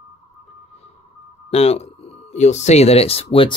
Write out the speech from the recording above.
Now you'll see that it's wood